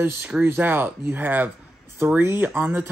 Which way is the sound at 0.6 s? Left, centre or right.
Right.